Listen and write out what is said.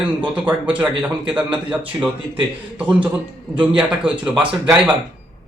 গত কয়েক বছর আগে যখন কেদারনাথে যাচ্ছিল তীর্থে, তখন যখন জঙ্গি অ্যাটাক হয়েছিল, বাসের ড্রাইভার